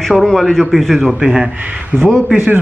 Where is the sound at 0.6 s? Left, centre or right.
Centre.